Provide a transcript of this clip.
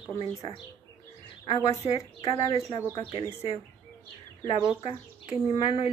Comenzar. Hago hacer cada vez la boca que deseo, la boca que mi mano.